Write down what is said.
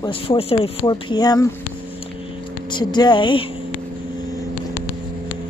It was 4:34 p.m. today.